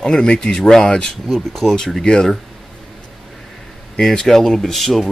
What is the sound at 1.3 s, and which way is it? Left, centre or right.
Speech, centre.